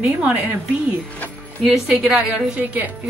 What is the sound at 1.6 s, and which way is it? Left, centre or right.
A woman's voice, centre.